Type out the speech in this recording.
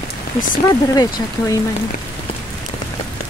I sva drveća to imaju.